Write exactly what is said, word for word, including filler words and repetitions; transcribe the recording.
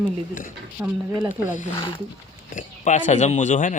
જમી લીધું અમને વહેલા થોડાક જમી લીધું. પાછા જમવું જો હે ને.